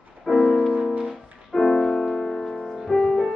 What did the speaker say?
(no speech)